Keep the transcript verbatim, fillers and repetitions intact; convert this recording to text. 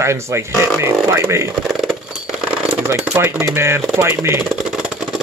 Titan's like, hit me, fight me. He's like, fight me, man, fight me.